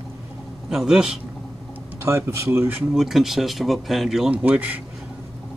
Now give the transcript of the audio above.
Now this type of solution would consist of a pendulum which